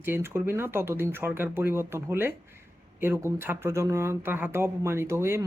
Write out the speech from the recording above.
Change করবি না, ততদিন সরকার পরিবর্তন হলে এরকম ছাত্র জনতার হাতে অপমানিত হয়ে।